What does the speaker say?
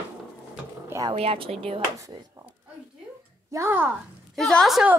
Yeah, we actually do have a foosball. Oh, you do? Yeah. There's also a